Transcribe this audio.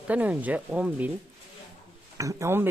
Önce 10.000 15.